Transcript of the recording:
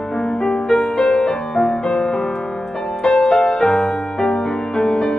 (no speech)